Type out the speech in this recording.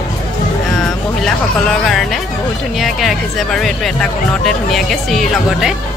মহিলাসকলৰ কাৰণে বহুত ধুনীয়াকৈ ৰাখিছে বাৰু। এইটো এটা কোণতে ধুনীয়াকৈ চিৰিৰ লগতে।